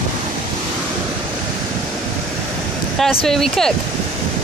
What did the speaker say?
That's where we cook.